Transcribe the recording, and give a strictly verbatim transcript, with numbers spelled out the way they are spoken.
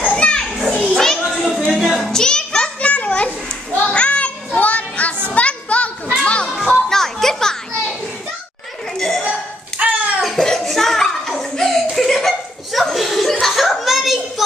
Jacob, I want a SpongeBob mug. No, goodbye. So, so many.